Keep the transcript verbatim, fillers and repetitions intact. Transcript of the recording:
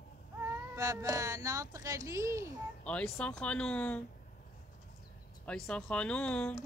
بابا ناطقلی. آیسان خانوم، آیسان خانوم.